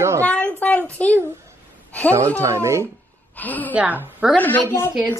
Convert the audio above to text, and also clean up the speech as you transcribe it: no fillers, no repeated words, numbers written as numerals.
Valentine too. Valentine, eh? Yeah, we're going to bathe these kids.